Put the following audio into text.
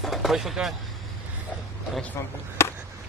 Push okay? Thanks.